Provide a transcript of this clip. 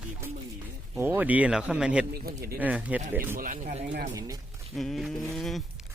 ดีคนเมืองดีเนี่ย โอ้ดีแล้วคันแม่นเฮ็ด มีคนเห็นดิ เออเฮ็ดเป็น โบราณมีคนเห็นดิ อืม